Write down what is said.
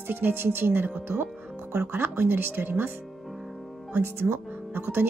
素敵な一日になることを心からお祈りしております。本日も誠に。